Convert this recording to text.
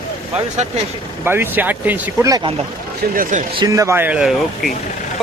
2288. 2288. कुठला आहे कांदा? शिंद्याचं. शिंद बायळ. ओके.